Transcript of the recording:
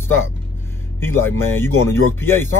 Stop. He like, man, you going to York, PA? So